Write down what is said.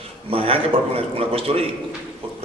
Ma è anche proprio una questione di